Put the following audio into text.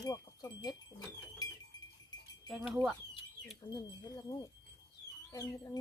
ลวกกับส้มเฮ็ด แกงละหัว แล้วก็หนึ่งเฮ็ดละงู แกงเฮ็ดละ